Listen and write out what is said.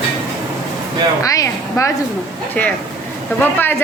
અહીંયા બાજુમાં છે. તો પપ્પા.